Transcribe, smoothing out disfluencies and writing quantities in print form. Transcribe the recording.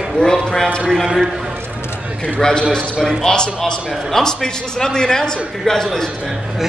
World Crown 300. Congratulations, buddy. Awesome, awesome effort. I'm speechless and I'm the announcer. Congratulations, man.